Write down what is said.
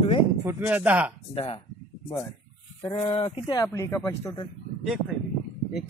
फुटवे 10. 10. बर, तर किती आहे आपली कपाशी टोटल? एक थैली. एक.